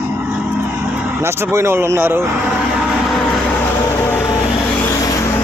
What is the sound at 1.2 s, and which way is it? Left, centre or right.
Speech, right.